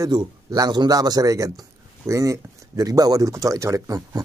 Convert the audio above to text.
Itu langsung dapat sereget. Ini dari bawah dulu kecolek-colek.